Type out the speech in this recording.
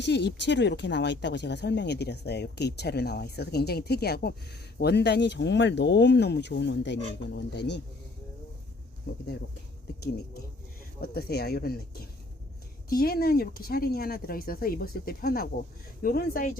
입체로 이렇게 나와 있다고 제가 설명해 드렸어요. 이렇게 입체로 나와 있어서 굉장히 특이하고 원단이 정말 너무너무 좋은 원단이에요. 이건 원단이 여기다 이렇게 느낌 있게 어떠세요? 이런 느낌. 뒤에는 이렇게 샤링이 하나 들어있어서 입었을 때 편하고 이런 사이즈.